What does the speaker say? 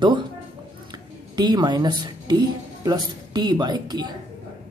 To T minus T plus T by K.